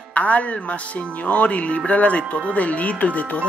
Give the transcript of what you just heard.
Alma, Señor, y líbrala de todo delito y de toda